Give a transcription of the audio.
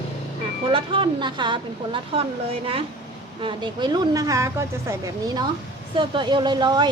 คนละท่อนนะคะ เป็นคนละท่อนเลยนะ เด็กวัยรุ่นนะคะ ก็จะใส่แบบนี้เนาะเสื้อตัวเอวลอยๆ